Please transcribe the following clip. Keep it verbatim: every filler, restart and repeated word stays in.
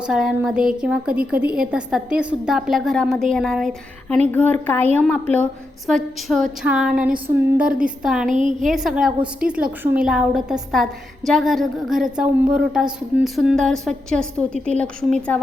पावसाळ्यांमध्ये किंवा कधी कधी येत असतात, ते सुद्धा आपल्या घरामध्ये येणार नाहीत आणि घर कायम आपलं स्वच्छ, छान आणि सुंदर दिसतं. आणि हे सगळ्या गोष्टीच लक्ष्मीला आवडत असतात. ज्या घर घरचा उंबरठा सुंदर स्वच्छ असतो तिथे लक्ष्मीचा.